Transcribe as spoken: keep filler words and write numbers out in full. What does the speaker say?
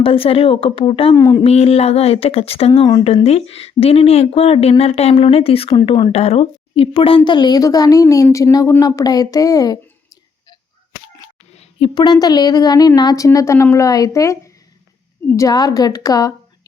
Compulsory ఒక పూట meal లాగా అయితే ఖచ్చితంగా ఉంటుంది. దీనిని ఎక్కువ డిన్నర్ టైంలోనే తీసుకుంటూ ఉంటారు. ఇప్పుడంత లేదు కానీ నేను చిన్నగా ఉన్నప్పుడు అయితే ఇప్పుడంత లేదు కానీ నా చిన్నతనంలో అయితే జార్ గట్కా.